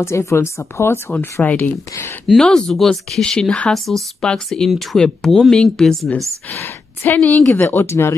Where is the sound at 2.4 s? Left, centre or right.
Centre.